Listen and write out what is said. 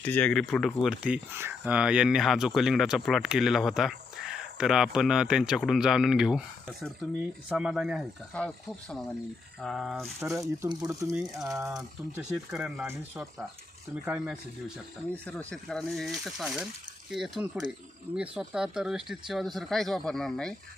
Agree प्रोडक्टवरती यांनी हा जो कलिंगडाचा प्लॉट केलेला होता, तर आपण त्यांच्याकडून जाणून घेऊ. सर, तुम्ही समाधानी आहे का? हा, खूप समाधानी आहे. तर इथून पुढे तुम्ही तुमच्या शेतकऱ्यांना आणि स्वतः तुम्ही काय मेसेज देऊ शकता? मी सर्व शेतकऱ्यांनी एकच सांगेल की येथून पुढे मी स्वतः तर वेस्टीज सेवा दुसरं काहीच वापरणार नाही.